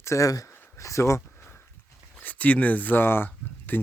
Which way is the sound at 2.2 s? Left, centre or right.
Left.